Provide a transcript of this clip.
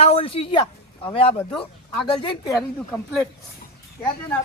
ઓલસી ગયા. હવે આ બધું આગળ જઈને પહેરી દઉં કમ્પ્લીટ. ત્યાં જઈને.